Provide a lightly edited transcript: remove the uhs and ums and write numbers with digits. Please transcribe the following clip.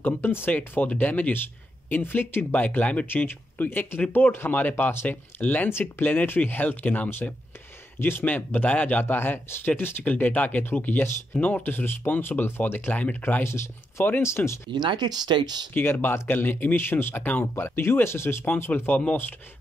Compensate for the damages inflicted by climate change? तो एक report हमारे पास है Lancet planetary health के नाम से, जिसमें बताया जाता है स्टेटिस्टिकल डेटा के थ्रू कि yes, North is responsible for the climate crisis. For instance, United States की अगर बात कर लें एमिशंस अकाउंट पर, तो US is responsible for most।